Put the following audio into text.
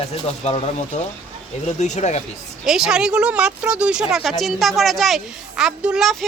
আছে 10-12টার মতো, এগুলো 200 টাকা পিস। এই শাড়িগুলো মাত্র 200 টাকা। চিন্তা করা যায়? আব্দুল্লাহ।